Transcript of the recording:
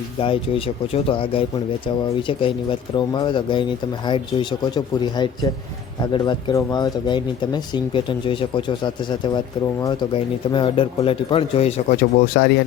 ગાય જોઈ શકો છો. તો આ ગાય પણ વેચાવા આવી છે. ગાયની વાત કરવામાં આવે તો ગાયની તમે હાઇટ જોઈ શકો છો, પૂરી હાઇટ છે. આગળ વાત કરવામાં આવે તો ગાયની તમે સિંગ પેટર્ન જોઈ શકો છો. સાથે સાથે વાત કરવામાં આવે તો ગાયની તમે અડર ક્વોલિટી પણ જોઈ શકો છો, બહુ સારી.